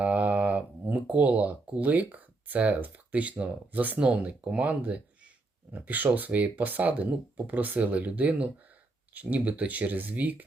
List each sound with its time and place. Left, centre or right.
0.0 s speech: right